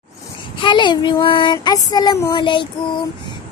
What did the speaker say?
Hello everyone, আসসালামু আলাইকুম।